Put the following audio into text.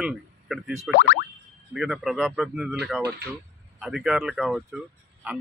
ఇక్కడ తీసుకొచ్చాము. ఎందుకంటే ప్రజాప్రతినిధులు కావచ్చు, అధికారులు కావచ్చు.